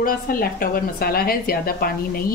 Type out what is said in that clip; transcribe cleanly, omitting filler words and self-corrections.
थोड़ा सा left over मसाला है, ज़्यादा पानी नहीं।